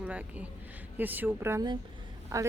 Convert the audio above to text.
Jak jest się ubranym, ale